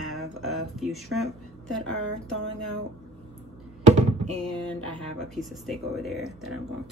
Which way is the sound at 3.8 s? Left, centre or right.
Centre.